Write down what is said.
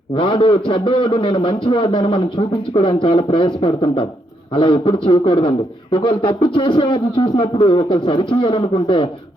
వాడు చెడ్డవాడు, నేను మంచివాడు అని మనం చూపించుకోవడానికి చాలా ప్రయాసపడుతుంటాం. అలా ఎప్పుడు చేయకూడదండి. ఒకళ్ళు తప్పు చేసేవాడిని చూసినప్పుడు ఒకరు సరి చేయాలనుకుంటే.